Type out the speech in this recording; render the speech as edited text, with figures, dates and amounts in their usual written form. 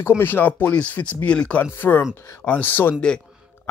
Commissioner of Police Fitz Bailey confirmed on Sunday.